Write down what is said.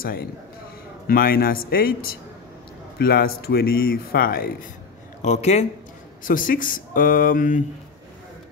Sign minus 8 plus 25. Okay, so 6.